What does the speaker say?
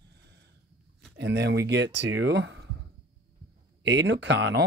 And then we get to Aidan O'Connell.